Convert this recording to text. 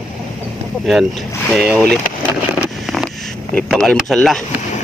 Yan, may huli. May pang-almusal na.